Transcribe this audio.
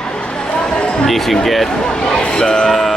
You can get the